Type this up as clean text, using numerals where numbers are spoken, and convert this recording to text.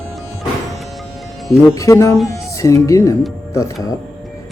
নখিনাম শৃঙ্গিনাম তথা।